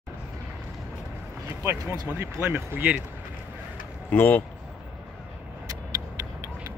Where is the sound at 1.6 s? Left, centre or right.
Right.